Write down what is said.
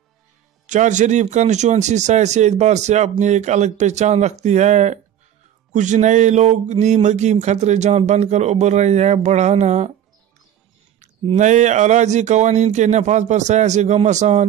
चार शरीफ कंस्टिट्यूएंसी सियासी एतबार से अपनी एक अलग पहचान रखती है। कुछ नए लोग नीम हकीम खतरे जान बनकर उभर रहे हैं। बढ़ाना नए अराजी कवानीन के नफाज पर सियासी घमासान।